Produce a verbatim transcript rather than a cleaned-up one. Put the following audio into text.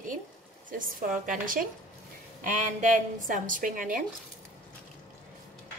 In just for garnishing, and then some spring onion.